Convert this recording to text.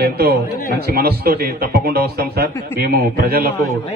ఎంతో మంచి మనసుతోటి తప్పకుండా వస్తాం సార్. మేము ప్రజలకు.